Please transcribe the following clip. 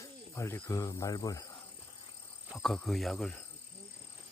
빨리 그 말벌 아까 그 약을.